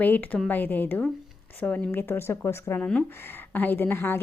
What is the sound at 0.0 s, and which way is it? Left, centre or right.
Speech, left.